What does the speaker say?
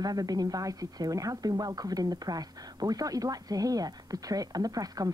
I've ever been invited to, and it has been well covered in the press. But we thought you'd like to hear the trip and the press conference.